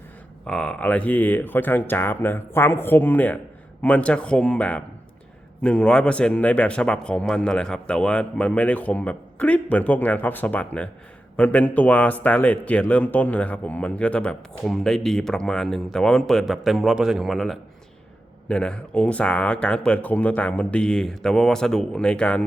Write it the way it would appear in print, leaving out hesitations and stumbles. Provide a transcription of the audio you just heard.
อะไรที่ค่อนข้างจ้าบนะ ความคมเนี่ยมันจะคมแบบ 100%ในแบบฉบับของมันนั่นแหละครับ แต่ว่ามันไม่ได้คมแบบกริบเหมือนพวกงานพับสะบัดนะ มันเป็นตัวสแตนเลสเกรดเริ่มต้นนะครับผมมันก็จะแบบคมได้ดีประมาณหนึ่งแต่ว่ามันเปิดแบบเต็ม 100%ของมันแล้วแหละ เนี่ยนะองศาการเปิดคมต่างๆ มันดี แต่ว่าวัสดุในการ